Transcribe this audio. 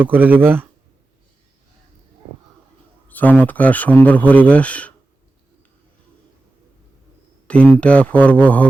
করে দিবা। চমৎকার সুন্দর পরিবেশ। তিনটা পর্ব হবে।